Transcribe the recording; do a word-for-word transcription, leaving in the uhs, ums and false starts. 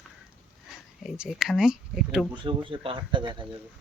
এই যে এখানে একটু বসে বসে পাহাড়টা দেখা যাবে।